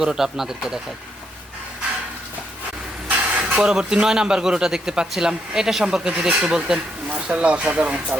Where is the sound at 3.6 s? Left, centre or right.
Centre.